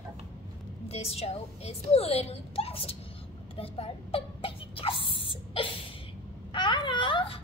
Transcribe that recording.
This show is literally the best. The best part. Yes! Anna!